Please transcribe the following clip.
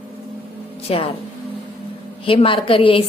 4. हे marker.